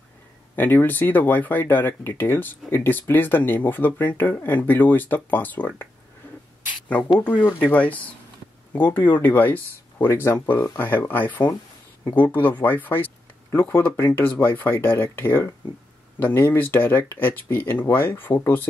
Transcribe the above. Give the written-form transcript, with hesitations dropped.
And you will see the Wi-Fi Direct details. It displays the name of the printer and below is the password. Now go to your device. For example, I have iPhone. Go to the Wi-Fi. Look for the printer's Wi-Fi Direct here. The name is Direct HPNY Photo.